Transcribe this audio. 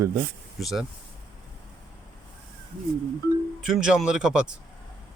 Güzel. Tüm camları kapat.